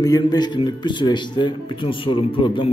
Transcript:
25 günlük bir süreçte bütün sorun problem